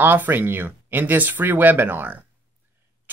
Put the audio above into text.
Offering you in this free webinar.